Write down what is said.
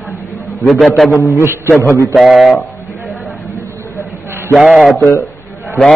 విగతమన్యుశ్చ భవితా స్యాత్.